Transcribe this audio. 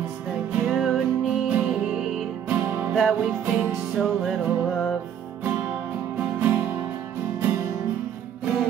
That you need, that we think so little of.